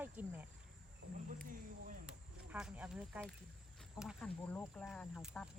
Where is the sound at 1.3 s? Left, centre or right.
Right.